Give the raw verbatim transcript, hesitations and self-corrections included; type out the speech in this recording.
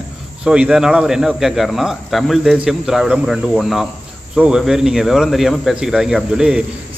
So இதனால் அவர் என்ன கேட்காருன்னா, தமிழ் தேசியமும் திராவிடமும் ரெண்டும் ஒன்றா, ஸோ வெவ்வேறு, நீங்கள் விவரம் தெரியாமல் பேசிக்கிட்டாங்க அப்படின்னு சொல்லி.